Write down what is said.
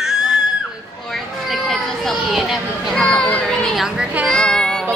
The kids will still be in it. We can't have the older and the younger kids.